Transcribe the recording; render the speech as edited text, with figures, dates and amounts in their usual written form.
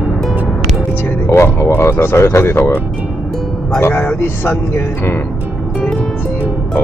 車嚟。好啊好啊，就睇睇地圖啊。唔係㗎，有啲新嘅，你唔知喎。好。